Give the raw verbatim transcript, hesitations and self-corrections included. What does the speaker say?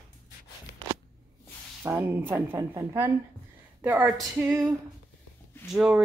Fun, fun, fun, fun, fun. There are two jewelry.